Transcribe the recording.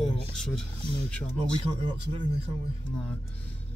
Or Oxford, no chance. Well, we can't go to Oxford anyway, can we? No.